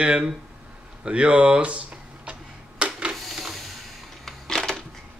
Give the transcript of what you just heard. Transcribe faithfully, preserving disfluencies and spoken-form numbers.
Adiós.